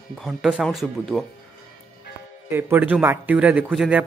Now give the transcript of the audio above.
ଘଣ୍ଟ ସାଉଣ୍ଡ ଶୁଭୁଥିବ। ଏପଟେ ଯେଉଁ ମାଟି ଗୁଡ଼ା ଦେଖୁଛନ୍ତି।